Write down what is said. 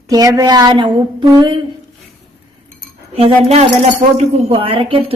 தேவையான உப்பு இதெல்லாம் அதெல்லாம் போட்டுக்கோங்க. அரைக்கிறதுக்கு.